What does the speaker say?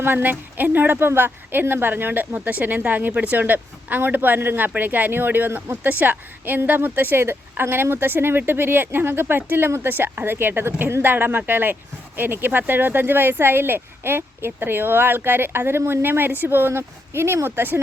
വന്നേ, എന്നോടൊപ്പം വാ എന്നും പറഞ്ഞുകൊണ്ട് മുത്തശ്ശനെയും താങ്ങി പിടിച്ചുകൊണ്ട് അങ്ങോട്ട് പോകാനൊരുങ്ങ. അപ്പോഴേക്ക് അനി ഓടി വന്നു. മുത്തശ്ശ, എന്താ മുത്തശ്ശ ഇത്? അങ്ങനെ മുത്തശ്ശനെ വിട്ടു പിരിയാൻ ഞങ്ങൾക്ക് പറ്റില്ല മുത്തശ്ശ. അത് കേട്ടതും എന്താടാ മക്കളെ, എനിക്ക് 10-75 വയസ്സായില്ലേ, എത്രയോ ആൾക്കാർ അതിന് മുന്നേ മരിച്ചു പോകുന്നു. ഇനി മുത്തശ്ശൻ